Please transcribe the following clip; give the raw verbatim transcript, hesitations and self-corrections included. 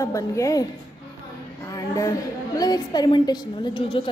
बन गया है एंड मतलब एक्सपेरिमेंटेशन, मतलब जो जो।